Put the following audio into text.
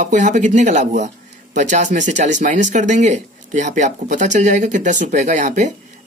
आपको यहाँ पे कितने का लाभ हुआ, 50 में से 40 माइनस कर देंगे तो यहाँ पे आपको पता चल जाएगा कि 10 रुपए का यहाँ पे।